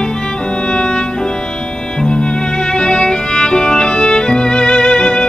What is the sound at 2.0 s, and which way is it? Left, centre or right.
Violin, left.